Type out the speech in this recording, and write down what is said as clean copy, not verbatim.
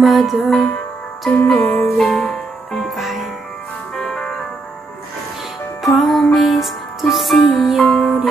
Mother, don't worry, I'm fine. Promise to see you.